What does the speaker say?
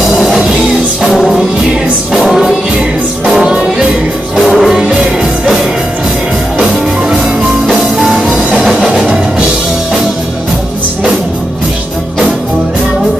4 years, 4 years, 4 years, 4 years, 4 years.